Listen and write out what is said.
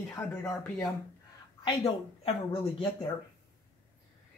800 RPM. I don't ever really get there.